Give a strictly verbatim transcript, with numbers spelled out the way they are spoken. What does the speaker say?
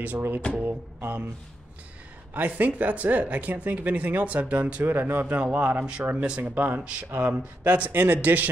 These are really cool. Um, I think that's it. I can't think of anything else I've done to it. I know I've done a lot. I'm sure I'm missing a bunch. Um, that's in addition.